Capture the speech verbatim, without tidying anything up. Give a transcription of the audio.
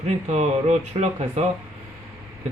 프린터로 출력해서.